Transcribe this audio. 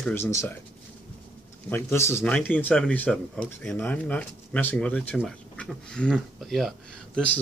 Inside. Like, this is 1977, folks, and I'm not messing with it too much. But yeah, this